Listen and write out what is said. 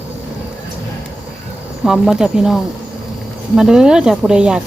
หอมบ่จ้ะพี่น้อง มาเด้อจ้ะ ผู้ใดอยาก